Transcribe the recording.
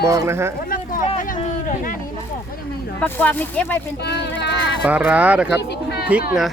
บองนะฮะ มะกอกก็ยังมีเหรอหน้านี้มะกอกก็ยังมีเหรอ ประกอบนี่เก็บไว้เป็นปีแล้วจ้า ปลาร้านะครับพริกนะ